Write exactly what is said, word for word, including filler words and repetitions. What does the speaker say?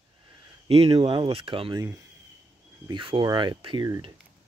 You knew I was coming before I appeared.